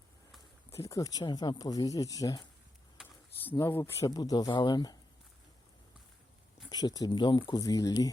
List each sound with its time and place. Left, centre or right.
0.7 s speech: centre
3.5 s speech: centre
6.7 s speech: centre